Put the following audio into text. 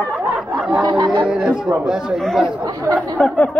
Oh yeah, that's right. You guys.